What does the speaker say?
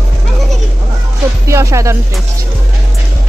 সত্যি অসাধারণ টেস্ট।